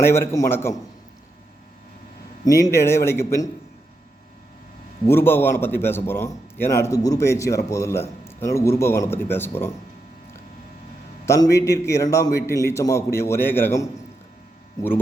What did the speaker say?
அனைவருக்கும் வணக்கம். நீண்ட இடைவெளிக்கு பின் குரு பகவானை பற்றி பேச போகிறோம். ஏன்னா அடுத்து குரு பயிற்சி வரப்போதில்லை, அதனால் குரு பகவானை பற்றி பேச போகிறோம். தன் வீட்டிற்கு இரண்டாம் வீட்டில் நீச்சமாகக்கூடிய ஒரே கிரகம் குரு.